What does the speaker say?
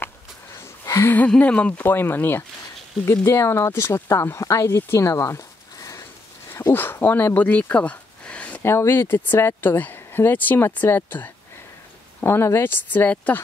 Nemam pojma nija. Gde je ona otišla tamo? Ajde ti na vam. Ona je bodljikava. Evo vidite cvetove. Već ima cvetove. Ona već cveta.